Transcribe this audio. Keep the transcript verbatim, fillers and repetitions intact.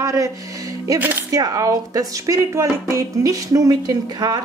Ihr wisst ja auch, dass Spiritualität nicht nur mit den Karten